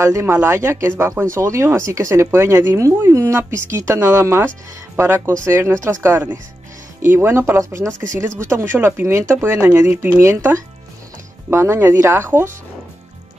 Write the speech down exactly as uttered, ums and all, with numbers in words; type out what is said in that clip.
De Himalaya, que es bajo en sodio, así que se le puede añadir muy una pizquita nada más para cocer nuestras carnes. Y bueno, para las personas que sí les gusta mucho la pimienta, pueden añadir pimienta. Van a añadir ajos.